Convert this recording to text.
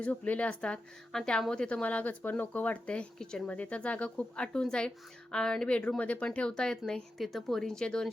झोपलेले असतात आणि त्यामुळे तिथं मला गचपण नको वाटते. किचनमध्ये तर जागा खूप आटून जाईल आणि बेडरूममध्ये पण ठेवता येत नाही. तिथं पोरींचे दोन.